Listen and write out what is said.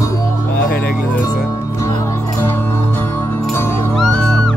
Ja, hele gleder seg.